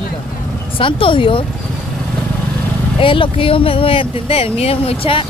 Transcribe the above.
Santo Dios. Es lo que yo me voy a entender. Miren, mucha.